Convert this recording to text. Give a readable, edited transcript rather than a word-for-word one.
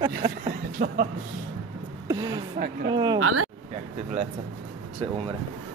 Masakra. Ale... Jak ty wlecę, czy umrę.